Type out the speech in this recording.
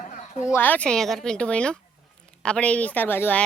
કૂવો આવ્યો છે અહીંયા આગળ પિન્ટુભાઈનો. આપણે એ વિસ્તાર બાજુ આવ્યા.